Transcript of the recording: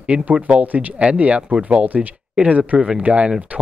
input voltage and the output voltage. It has a proven gain of